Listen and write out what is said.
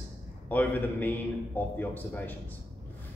Over the mean of the observations.